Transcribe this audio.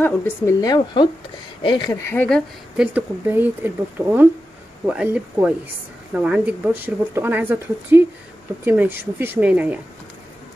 أقول بسم الله واحط آخر حاجة تلت كوباية البرتقال واقلب كويس. لو عندك برش البرتقال عايزه تحطيه حطيه، ماشي مفيش مانع يعني.